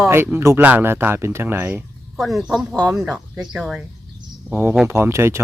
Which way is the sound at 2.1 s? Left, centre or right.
Centre.